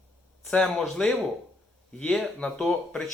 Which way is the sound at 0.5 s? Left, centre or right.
Centre.